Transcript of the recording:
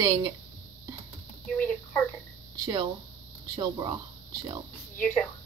You mean a carton? Chill. Chill, brah. Chill. You too.